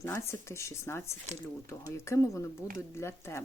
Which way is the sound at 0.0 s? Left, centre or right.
Left.